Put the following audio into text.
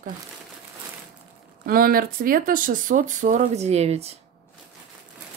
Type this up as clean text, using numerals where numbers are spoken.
Номер цвета 649.